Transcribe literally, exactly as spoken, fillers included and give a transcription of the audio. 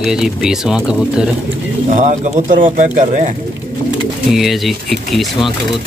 ये जी बीसवां कबूतर है। हाँ, कबूतर वो पैक कर रहे हैं। ये जी इक्कीसवां कबूतर।